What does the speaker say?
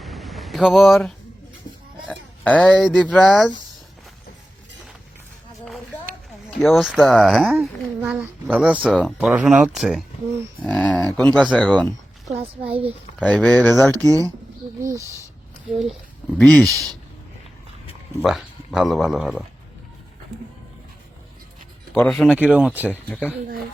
কি খবর? এই দীপরাজ, কি অবস্থা? হ্যাঁ, ভালো আছো? পড়াশোনা হচ্ছে? হ্যাঁ, কোন ক্লাসে এখন? ক্লাস 5। ফাইভে। রেজাল্ট কি? 20। 20? বাহ, ভালো ভালো ভালো। পড়াশোনা কিরকম হচ্ছে কাকা?